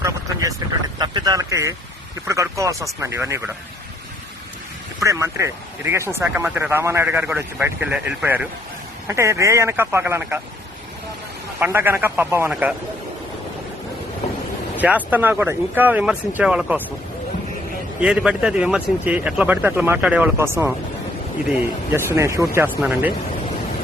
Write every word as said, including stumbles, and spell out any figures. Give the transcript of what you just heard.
ప్రభుత్వం చేసినటువంటి తప్పిదాలకి ఇప్పుడు కడుక్కోవాల్సి వస్తుందండి ఇవన్నీ కూడా. ఇప్పుడే మంత్రి, ఇరిగేషన్ శాఖ మంత్రి రామానాయుడు గారు కూడా వచ్చి బయటకు వెళ్ళి వెళ్ళిపోయారు. అంటే రే అనక పగలనక, పండగనక పబ్బమనక చేస్తున్నా కూడా ఇంకా విమర్శించే వాళ్ళ కోసం, ఏది పడితే అది విమర్శించి ఎట్లా పడితే అట్లా మాట్లాడే వాళ్ళ కోసం ఇది జస్ట్ నేను షూట్ చేస్తున్నానండి.